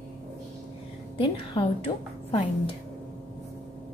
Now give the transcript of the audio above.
Then how to find.